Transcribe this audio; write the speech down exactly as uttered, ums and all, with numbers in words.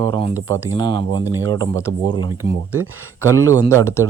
வந்து பார்த்திங்கன்னா நம்ம வந்து நீரோட்டம் பார்த்து போர்வெல் அமைக்கும்போது கல் வந்து அடுத்தடுத்து.